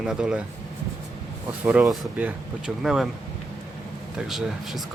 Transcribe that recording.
Na dole otworowo sobie pociągnąłem. Także wszystko.